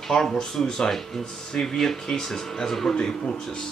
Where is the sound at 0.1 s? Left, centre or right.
Centre.